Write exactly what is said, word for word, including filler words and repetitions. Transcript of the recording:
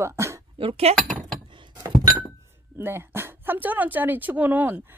요렇게 네, 삼천 원짜리 치고는.